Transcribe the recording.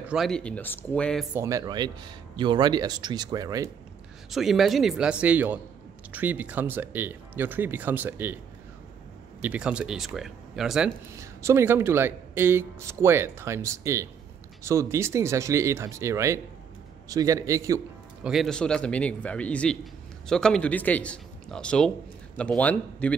Write it in a square format, right? You will write it as 3 square, right? So imagine if, let's say, your 3 becomes a A, your 3 becomes a A, it becomes a A square. You understand? So when you come into like A squared times A, so this thing is actually A times A, right? So you get A cubed. Okay, so that's the meaning, very easy. So come into this case. Now, so number one, deal with